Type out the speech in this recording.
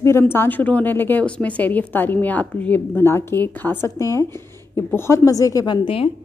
भी रमज़ान शुरू होने लगे, उसमें सहरी इफ्तारी में आप ये बना के खा सकते हैं। ये बहुत मज़े के बनते हैं।